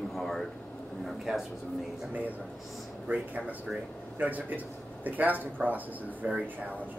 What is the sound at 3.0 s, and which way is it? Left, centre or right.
Speech, right.